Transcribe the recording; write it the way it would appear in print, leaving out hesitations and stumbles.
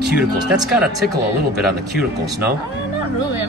Cuticles. That's got to tickle a little bit on the cuticles, no? Not really.